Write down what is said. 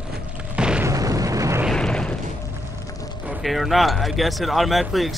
Okay, or not. I guess it automatically